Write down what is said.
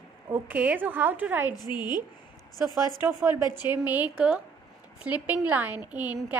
Okay, so how to write Z? So first of all, bache, make a slipping line in